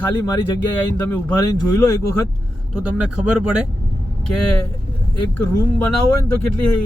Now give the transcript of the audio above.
ખાલી મારી જગ્યાએ આવીને તમે ઊભા રહીને જોઈ લો એક વખત, તો તમને ખબર પડે કે એક રૂમ બનાવવો હોય ને તો કેટલી.